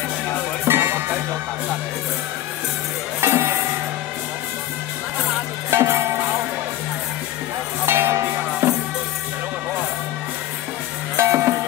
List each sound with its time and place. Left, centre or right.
0.7 s music: right
3.2 s music: right
5.7 s music: right
7.8 s music: right
11.1 s music: right